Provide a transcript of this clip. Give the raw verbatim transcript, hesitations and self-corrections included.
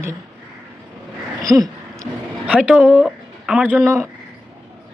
দিন। হুম, হয়তো ও আমার জন্য।